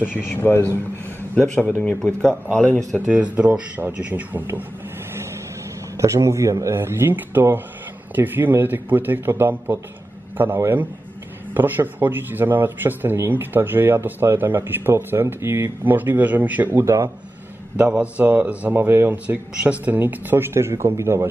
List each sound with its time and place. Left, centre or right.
0.0 s a man's voice: left
3.1 s speech: centre
5.9 s a man's voice: right
6.8 s a man's voice: right
16.7 s a man's voice: right
17.7 s a man's voice: centre; by 19.1 s right
19.2 s speech: centre; by 21.3 s right